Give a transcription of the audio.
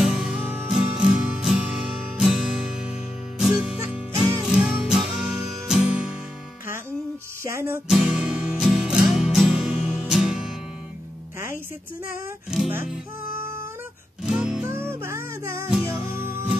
伝えよう。感謝の気持ち、大切な魔法の言葉だよ。